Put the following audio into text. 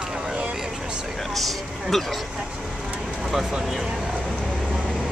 Camera will be interesting. Yes. Parfum you.